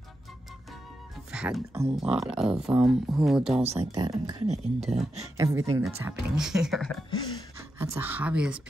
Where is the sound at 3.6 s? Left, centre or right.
Centre.